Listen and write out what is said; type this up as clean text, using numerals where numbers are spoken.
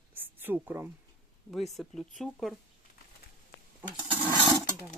З цукром. Висиплю цукор. Ось, давай.